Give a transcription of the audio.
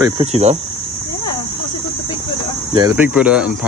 Very pretty though. Yeah, what's it called? The Big Buddha? Yeah, the Big Buddha in